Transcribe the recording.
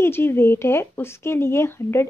kg wait है उसके लिए 100